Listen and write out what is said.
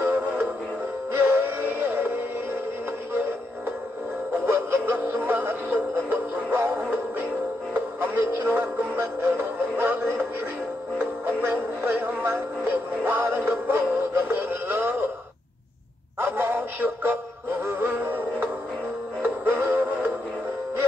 Yeah, yeah, yeah. Well, bless my soul, what's wrong with me? I'm itching like a man on a burning tree. My friends say I'm acting wild as a bug. I'm in love. I'm all shook up. Ooh, ooh, yeah.